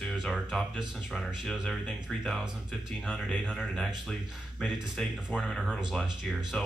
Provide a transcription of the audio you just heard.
Is our top distance runner. She does everything 3,000, 1,500, 800, and actually made it to state in the 400-meter hurdles last year. So.